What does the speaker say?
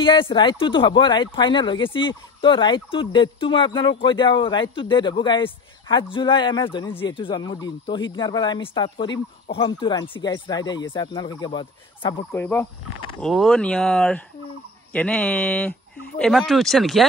গাইছ, ৰাইডটোতো হ'ব, ride final হৈ গৈছে। তো ৰাইডটোৰ ডেটটো মই আপোনালোক কৈ দিওঁ। ৰাইডটোৰ ডেট হ'ব গাইছ 7 July, MS ধোনীৰ যিহেতু জন্মদিন। তো সিদিনাৰ পৰা আমি ষ্টাৰ্ট কৰিম অসম টু ৰাঞ্চি। গাইছ, ৰাইড আহি আছে, আপোনালোকে কেৱল ছাপোৰ্ট কৰিব। অ' নিয়ৰ, কেনে এইমাত্ৰ উঠিছে নেকি?